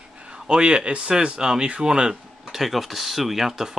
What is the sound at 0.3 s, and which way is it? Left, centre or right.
Speech, right.